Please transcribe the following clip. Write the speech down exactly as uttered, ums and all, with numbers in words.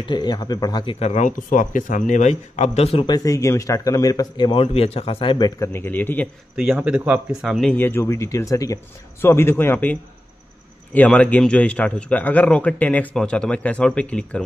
यहाँ पे बढ़ा के कर रहा हूँ। तो सो आपके सामने भाई आप दस रुपये से ही गेम स्टार्ट करना, मेरे पास अमाउंट भी अच्छा खासा है बेट करने के लिए, ठीक है। तो यहाँ पे देखो आपके सामने ही है जो भी डिटेल्स है, ठीक है। सो अभी देखो यहाँ पे ये हमारा गेम जो है स्टार्ट हो चुका है। अगर rocket ten x पहुंचा तो मैं कैश आउट पे क्लिक करूँगा।